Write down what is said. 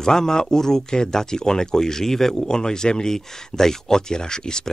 Vama u ruke dati one koji žive u onoj zemlji, da ih otjeraš ispred.